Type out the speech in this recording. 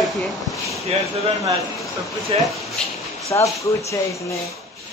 देखिए। सब कुछ है, सब कुछ है इसमें।